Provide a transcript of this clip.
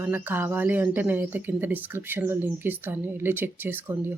ఏమన్నా కావాలి అంటే నేనైతే కింద డిస్క్రిప్షన్లో లింక్ ఇస్తాను, వెళ్ళి చెక్ చేసుకోండి.